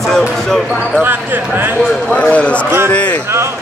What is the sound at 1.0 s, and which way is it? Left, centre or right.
Speech, right.